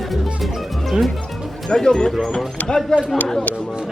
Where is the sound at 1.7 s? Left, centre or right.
Left.